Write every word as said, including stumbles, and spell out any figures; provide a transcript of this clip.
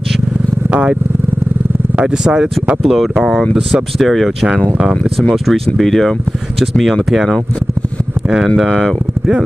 I I decided to upload on the Substereo channel. Um, it's the most recent video, just me on the piano. And uh, yeah,